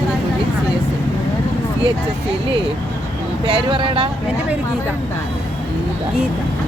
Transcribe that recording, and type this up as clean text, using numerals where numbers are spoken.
CHSC. പേര് പറയടാ. എന്റെ പേര് ഗീത. ഗീത. ഗീത.